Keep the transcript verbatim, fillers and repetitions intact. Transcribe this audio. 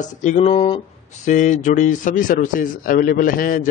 इग्नू से जुड़ी सभी सर्विसेज अवेलेबल हैं।